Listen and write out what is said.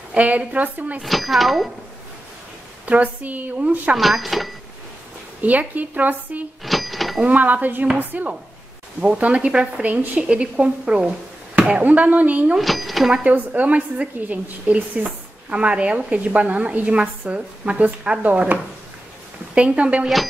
Ele trouxe um Nescau, trouxe um chamate e aqui trouxe uma lata de mucilon. Voltando aqui pra frente, ele comprou um Danoninho, que o Matheus ama esses aqui, gente. Esses amarelo, que é de banana e de maçã. O Matheus adora. Tem também o Yakult.